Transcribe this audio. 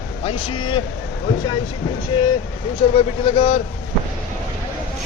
80, 280, 300, 300 रुपये बिटी लगर.